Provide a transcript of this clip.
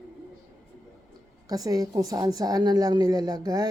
Kasi kung saan-saan na lang nilalagay.